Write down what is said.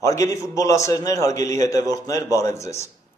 Հարգելի ֆուտբոլասերներ, հարգելի հետևորդներ, բարև ձեզ։